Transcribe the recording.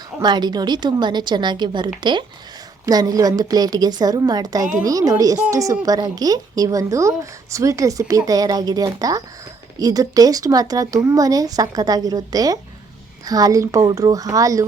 ಮಾಡಿ ನೋಡಿ, ತುಂಬಾ ಚೆನ್ನಾಗಿ ಬರುತ್ತೆ. ನಾನಿಲ್ಲಿ ಒಂದು ಪ್ಲೇಟಿಗೆ ಸರ್ವ್ ಮಾಡ್ತಾ ಇದ್ದೀನಿ. ನೋಡಿ, ಎಷ್ಟು ಸೂಪರಾಗಿ ಈ ಒಂದು ಸ್ವೀಟ್ ರೆಸಿಪಿ ತಯಾರಾಗಿದೆ ಅಂತ. ಇದು ಟೇಸ್ಟ್ ಮಾತ್ರ ತುಂಬಾ ಸಖತ್ತಾಗಿರುತ್ತೆ. ಹಾಲಿನ ಪೌಡ್ರು, ಹಾಲು.